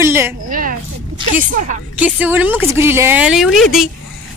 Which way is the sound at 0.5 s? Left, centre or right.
Right.